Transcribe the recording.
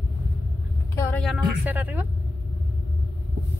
¿Que ahora ya no va a ser arriba?